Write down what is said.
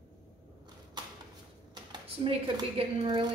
Somebody could be getting really